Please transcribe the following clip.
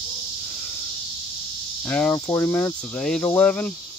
Hour and 40 minutes is 8:11.